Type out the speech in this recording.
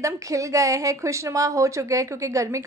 एकदम खिल गए हैं, खुशनुमा हो चुके हैं, क्योंकि गर्मी।